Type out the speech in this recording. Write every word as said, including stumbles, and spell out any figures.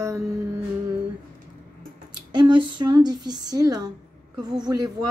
Euh, émotion difficile que vous voulez voir.